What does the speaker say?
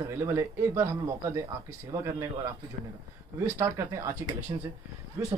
Available है। एक बार हमें मौका दें आपकी सेवा करने का और आपसे जुड़ने का। तो वीडियो स्टार्ट करते हैं आज की कलेक्शन से।